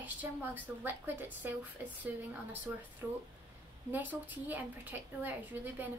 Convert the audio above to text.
Whilst the liquid itself is soothing on a sore throat, nettle tea in particular is really beneficial.